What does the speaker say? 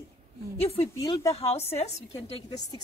If we build the houses, we can take the sticks.